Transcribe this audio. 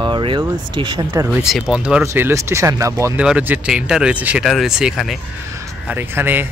Railway স্টেশনটা রয়েছে, Vande Bharat railway station না, বন্দে ভারত যে ট্রেনটা রয়েছে সেটা রয়েছে এখানে। আর এখানে